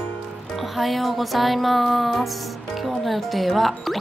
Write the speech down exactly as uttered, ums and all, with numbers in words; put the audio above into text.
おはようございます。今日の予定は。